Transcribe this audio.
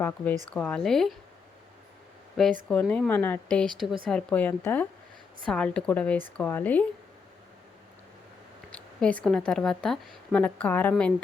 వేసుకోవాలి. వేసుకొని మన టేస్ట్కు సరిపోయేంత సాల్ట్ కూడా వేసుకోవాలి. వేసుకున్న తర్వాత మన కారం ఎంత.